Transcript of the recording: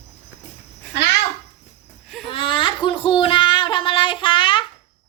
มะนาว คุณครูนาวทำอะไรคะ?